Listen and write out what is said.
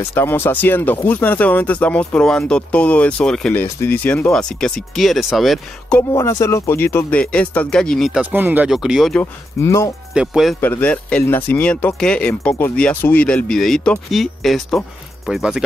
Estamos haciendo. Justo en este momento estamos probando todo eso que les estoy diciendo, así que si quieres saber cómo van a ser los pollitos de estas gallinitas con un gallo criollo, no te puedes perder el nacimiento, que en pocos días subiré el videito. Y esto pues básicamente.